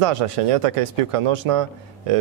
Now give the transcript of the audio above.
Zdarza się, nie? Taka jest piłka nożna.